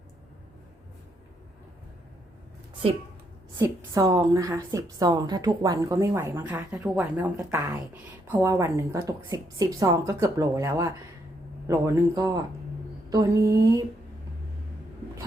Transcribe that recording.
10ซองนะคะ10ซอง ถ้าทุกวันก็ไม่ไหวมั้งคะ ถ้าทุกวันแม่อ้อมก็ตาย เพราะว่าวันหนึ่งก็ตก10ซองก็เกือบโหลแล้วอะ โหลหนึ่งก็ ตัวนี้